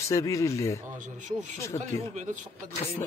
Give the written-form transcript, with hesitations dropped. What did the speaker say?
سبيل الله. شوف شوف قلبوا بعدا تفقد. خصنا.